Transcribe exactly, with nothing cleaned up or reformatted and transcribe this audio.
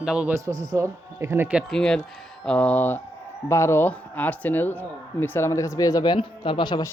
Double voice processor. এখানে ক্যাটকিংয়ের বারো আট চ্যানেল মিক্সার আমাদের কাছে পেয়ে যাবেন। তার পাশাপাশি।